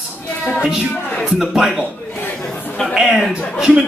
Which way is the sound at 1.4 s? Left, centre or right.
Centre.